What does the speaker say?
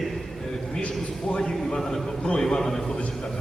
Книжку спогадів про Івана Миколайовича.